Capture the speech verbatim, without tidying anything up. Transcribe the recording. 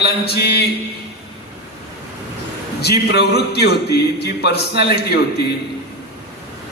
पाटलांची जी प्रवृत्ती होती, जी पर्सनॅलिटी होती.